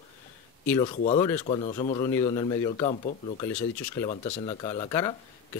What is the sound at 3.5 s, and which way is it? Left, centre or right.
A man's voice, centre.